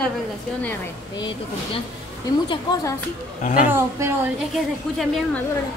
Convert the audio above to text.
Relaciones, respeto, confianza y muchas cosas así. Pero es que se escuchan bien maduras.